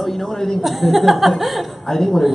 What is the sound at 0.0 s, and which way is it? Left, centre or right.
Speech, centre.